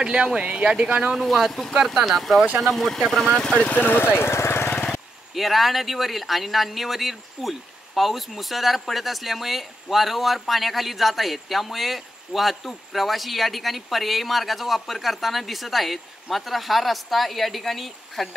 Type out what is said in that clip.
पडल्यामुळे या ठिकाणाहून वाहतूक करताना प्रवाशांना मोठ्या प्रमाणात अडचण होत आहे. येरळा नदीवरील आणि नान्नीवरील पूल पाऊस मुसळधार पडत असल्यामुळे वारंवार पाण्याखाली जात आहेत. त्यामुळे वाहतूक प्रवासी या ठिकाणी पर्यायी मार्गाचा वापर करताना दिसत आहेत. मात्र हा रस्ता या ठिकाणी खड्डा.